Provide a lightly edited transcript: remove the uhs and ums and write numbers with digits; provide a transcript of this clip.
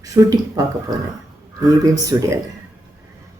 Shooting பார்க்க போனேன் AVM ஸ்டுடியோவில்.